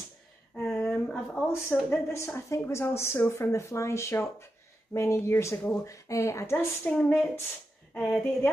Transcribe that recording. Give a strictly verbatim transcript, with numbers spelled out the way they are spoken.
Um, I've also, this I think was also from the fly shop many years ago, uh, a dusting mitt. Uh, the, the